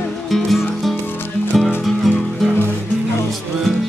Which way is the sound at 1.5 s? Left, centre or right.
Centre.